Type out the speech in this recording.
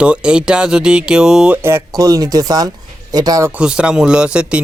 তো এইটা যদি কেউ এক খোল নিতে চান, এটার খুচরা মূল্য হচ্ছে 3।